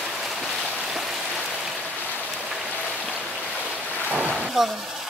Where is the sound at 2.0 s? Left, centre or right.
Left.